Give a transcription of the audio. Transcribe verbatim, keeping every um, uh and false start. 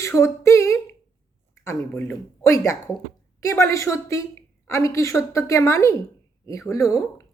সত্যি? আমি বললুম, ওই দেখো, কে বলে সত্যি? আমি কি সত্যকে মানি? এ হলো।